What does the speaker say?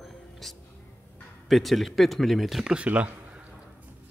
S 5,5 mm profila.